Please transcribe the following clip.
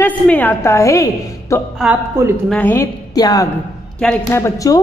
में आता है तो आपको लिखना है त्याग। क्या लिखना है बच्चों?